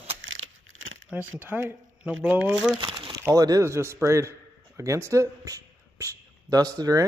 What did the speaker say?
Nice and tight, no blowover. All I did is just sprayed against it, dusted her in.